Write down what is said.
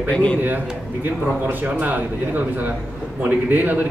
Pengen ya bikin proporsional gitu. Jadi kalau misalnya mau digedein atau.